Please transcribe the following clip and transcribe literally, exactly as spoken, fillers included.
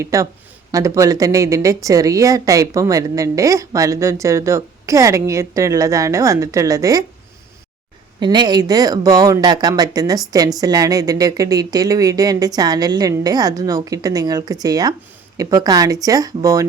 കേട്ടോ. അതുപോലെ തന്നെ ഇതിന്റെ ചെറിയ ടൈപ്പും വരുന്നുണ്ട്. വലുതും ചെറുതും ഒക്കെ അടങ്ങിയിട്ടുള്ളതാണ് വന്നിട്ടുള്ളത്. പിന്നെ ഇത് ബോ ഉണ്ടാക്കാൻ പറ്റുന്ന സ്റ്റെൻസിലാണ്. ഇതിന്റെയൊക്കെ ഡീറ്റെയിൽ വീഡിയോ എന്റെ ചാനലിലുണ്ട്, അത് നോക്കിയിട്ട് നിങ്ങൾക്ക് ചെയ്യാം. ഇപ്പോൾ കാണിച്ച ബോ.